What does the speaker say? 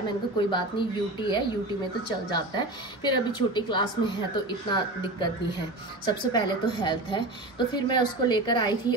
मैंने कहा कोई बात नहीं, यूटी है, यूटी में तो चल जाता है, फिर अभी छोटी क्लास में है तो इतना दिक्कत नहीं है, सबसे पहले तो हेल्थ है। तो फिर मैं उसको लेकर आई थी।